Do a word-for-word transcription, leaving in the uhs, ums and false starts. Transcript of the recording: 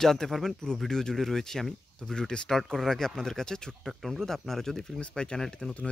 জানতে পারবেন। পুরো ভিডিও জুড়ে রয়েছি আমি। তো ভিডিওটি স্টার্ট করার আগে আপনাদের কাছে ছোট্ট একটা অনুরোধ, আপনারা যদি ফিল্ম স্পাই চ্যানেলটিতে নতুন হয়ে